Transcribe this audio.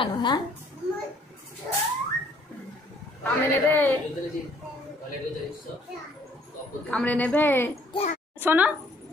হ্যাঁ, কামড়ে নেবে, কামড়ে নেবে। শোনো।